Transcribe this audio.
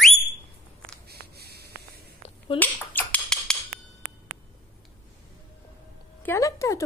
बोलो, क्या लगता है?